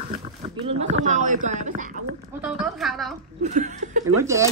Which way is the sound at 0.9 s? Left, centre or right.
Right.